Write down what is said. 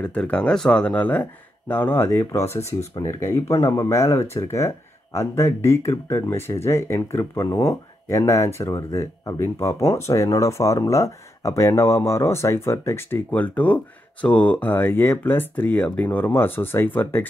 எடுத்திருக்காங்க. ஸோ அதனால் நானும் அதே ப்ராசஸ் யூஸ் பண்ணியிருக்கேன். இப்போ நம்ம மேலே வச்சுருக்க அந்த டீக்ரிப்டட் மெசேஜை என்கிரிப்ட் பண்ணுவோம், என்ன ஆன்சர் வருது அப்படின்னு பார்ப்போம். ஸோ என்னோடய ஃபார்முலா அப்போ என்னவா மாறும்? Cipher text equal to so A plus 3 அப்படின்னு வருமா? So cipher text.